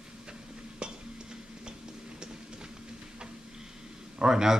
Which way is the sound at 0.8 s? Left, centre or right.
Right.